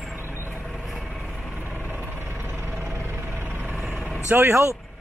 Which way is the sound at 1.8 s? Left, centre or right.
Right.